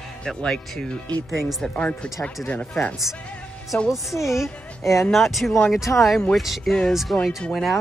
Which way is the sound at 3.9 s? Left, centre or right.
Centre.